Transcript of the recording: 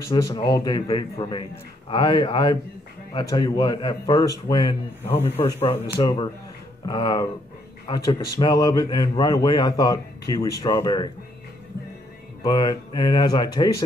This an all-day vape for me. I tell you what, at first when homie first brought this over, I took a smell of it and right away I thought kiwi strawberry. And as I tasted